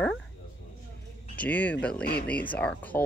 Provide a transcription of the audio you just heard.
Do believe these are cold.